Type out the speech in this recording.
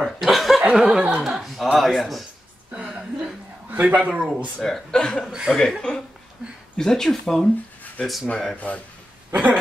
Ah, yes. Play by the rules. There. Okay. Is that your phone? It's my iPod.